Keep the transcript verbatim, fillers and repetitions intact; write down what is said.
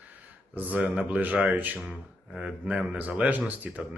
З наближаючим е, Днем Незалежності та Днем.